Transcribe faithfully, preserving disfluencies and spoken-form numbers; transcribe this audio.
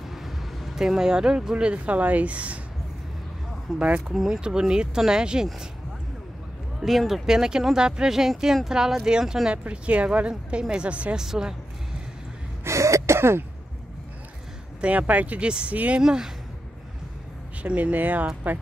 Tenho o maior orgulho de falar isso. Um barco muito bonito, né, gente? Lindo. Pena que não dá pra gente entrar lá dentro, né? Porque agora não tem mais acesso lá. Tem a parte de cima. Chaminé, ó, a parte.